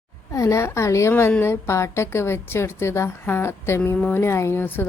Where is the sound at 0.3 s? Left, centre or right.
Left.